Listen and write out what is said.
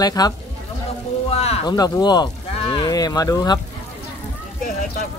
อะไรครับ ขนมดอกบัว นมดอกบัวนี่มาดูครับ